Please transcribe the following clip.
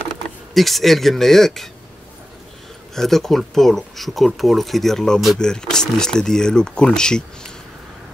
XL قلنا ياك. هذا col polo، شو col polo كيدير اللهم بارك، بالسنيسله ديالو بكل شيء.